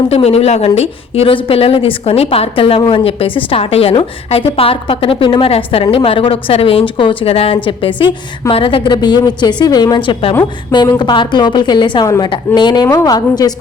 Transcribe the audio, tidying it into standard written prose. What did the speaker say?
Mini vlog అండి. ఈరోజు పిల్లల్ని తీసుకొని పార్క్ వెళ్దాము అని చెప్పేసి స్టార్ట్ అయ్యాను. అయితే పార్క్ పక్కనే పిండి మర వేస్తారండి. మర కూడా ఒకసారి వేయించుకోవచ్చు కదా అని చెప్పేసి మర దగ్గర బియ్యం ఇచ్చేసి వేయమని చెప్పాము. మేము ఇంకా పార్క్ లోపలికి వెళ్ళేసాం అనమాట. నేనేమో వాకింగ్.